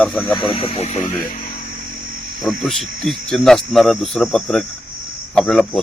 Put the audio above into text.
मतदारसंघापर्यंत पोहोचवलेले आहे, परंतु शिट्टी चिन्ह असणारं दुसरं पत्रक आपल्याला.